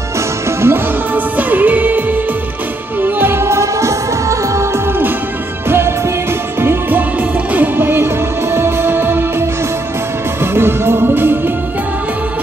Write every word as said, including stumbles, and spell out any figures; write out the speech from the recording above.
浪漫歲月，愛過多深，卻變了痛苦遺憾。為何未見解？